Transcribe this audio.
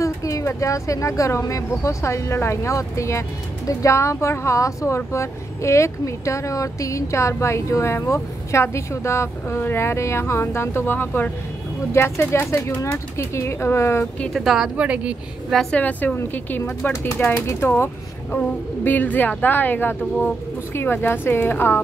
की वजह से ना घरों में बहुत सारी लड़ाइयाँ होती हैं, तो जहाँ पर ख़ास तौर पर 1 मीटर और 3-4 भाई जो हैं वो शादीशुदा रह रहे हैं ख़ानदान, तो वहाँ पर जैसे जैसे यूनिट की तादाद बढ़ेगी वैसे वैसे उनकी कीमत बढ़ती जाएगी, तो बिल ज़्यादा आएगा, तो वो उसकी वजह से आप।